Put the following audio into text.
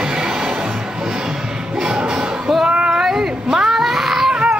เฮ้ยมาแล้ว